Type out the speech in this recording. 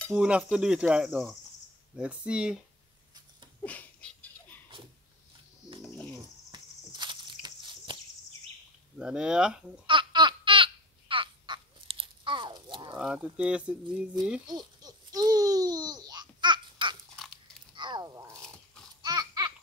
Spoon have to do it right now. Let's see. Zanaya? You want to taste it, ZZ?